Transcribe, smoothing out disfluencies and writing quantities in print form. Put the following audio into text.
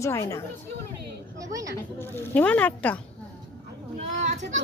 হয় না, নেবা না একটা।